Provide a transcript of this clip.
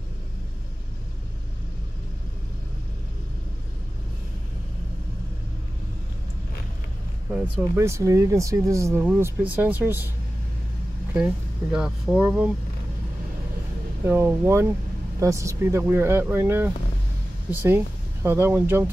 Alright, so basically you can see this is the wheel speed sensors. Okay, we got four of them. They're all one. That's the speed that we are at right now. You see how that one jumped?